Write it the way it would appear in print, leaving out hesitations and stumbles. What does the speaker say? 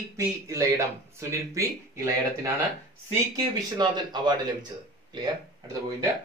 P Ilayidam. Sunil P ഇളയിടത്തിനാണ് CK Viswanathan award ലഭിച്ചത്. Clear? അടുത്ത point.